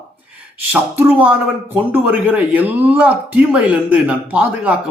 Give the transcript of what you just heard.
சத்துருவானவன் கொண்டு வருகிற எல்லா தீமையிலிருந்து நான் பாதுகாக்க.